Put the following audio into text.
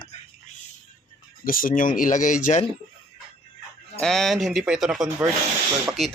Gusto nyong ilagay dyan. And hindi pa ito na-convert. So, ipakita.